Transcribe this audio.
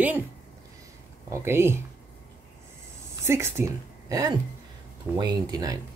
Okay. 16 and 29.